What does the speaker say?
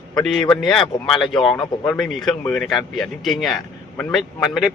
พอดีวันนี้ผมมาระยองเนาะผมก็ไม่มีเครื่องมือในการเปลี่ยนจริงๆอ่ะมันไม่ได้